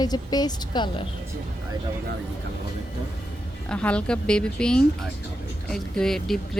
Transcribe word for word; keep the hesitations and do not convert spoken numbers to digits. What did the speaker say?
এই যে paste colour, আর এটা আমাদের আর এই কালার হবে একটা, হালকা বেবি পিঙ্ক, আর একটা হবে এটা। Grey, deep grey.